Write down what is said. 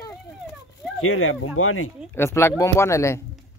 Ce alea, bomboane? Îți plac bomboanele?